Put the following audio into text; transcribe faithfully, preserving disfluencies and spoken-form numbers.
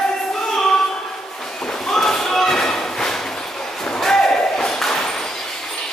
Good. Good. Hey.